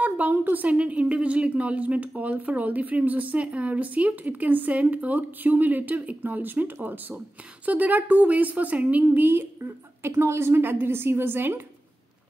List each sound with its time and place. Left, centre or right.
0.0 s a woman's voice: right